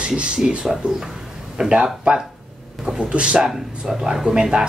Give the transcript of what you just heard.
Sisi, suatu pendapat, keputusan, suatu argumentasi.